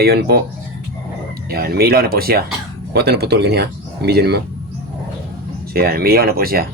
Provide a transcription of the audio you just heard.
Ayun po. Yan, umilaw na po siya. Wato na putol ganiya. Video nimo. So yan, umilaw na po siya.